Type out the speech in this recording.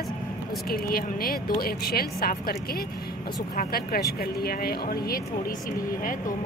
उसके लिए हमने 2 एगशेल साफ़ करके सुखाकर क्रश कर लिया है और ये थोड़ी सी ली है 2।